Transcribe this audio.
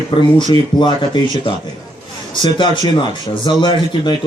Примушує плакати і читати. Все так чи інакше, залежить від.